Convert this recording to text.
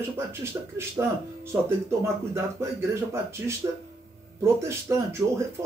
Batista Cristã. Só tem que tomar cuidado com a Igreja Batista Protestante ou Reformada.